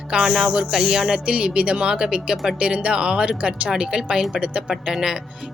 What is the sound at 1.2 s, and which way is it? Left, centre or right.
Speech, right.